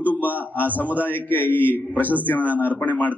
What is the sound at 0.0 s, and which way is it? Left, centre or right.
A man's voice, left.